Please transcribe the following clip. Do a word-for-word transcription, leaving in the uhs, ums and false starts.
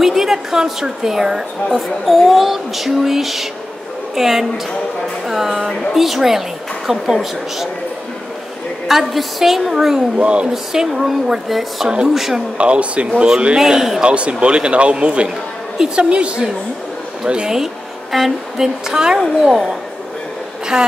We did a concert there of all Jewish and um, Israeli composers. At the same room, Wow. in the same room where the solution How symbolic, was made. How symbolic and how moving. It's a museum today, and the entire wall.